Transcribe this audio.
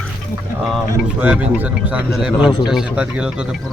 सोयाबीनचं नुकसान झालं आहे. मागच्या शेतात गेलो होतो तर पूर्ण.